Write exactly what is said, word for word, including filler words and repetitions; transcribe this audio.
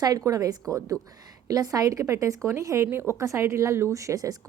Side కూడా వేసుకోవద్దు. ఇలా సైడ్కి పెట్టేసుకొని హెయిర్ని ఒక సైడ్ ఇలా లూజ్ చేసేసుకో.